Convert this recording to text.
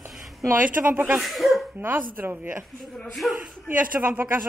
No, jeszcze wam pokażę. Na zdrowie. Jeszcze wam pokażę.